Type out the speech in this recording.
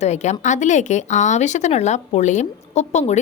വയ്ക്കാം. അതിലേക്ക് ആവശ്യത്തിനുള്ള പുളിയും ഉപ്പും കൂടി.